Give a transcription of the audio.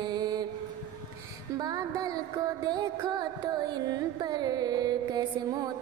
बादल को देखो तो इन पर कैसे मोती।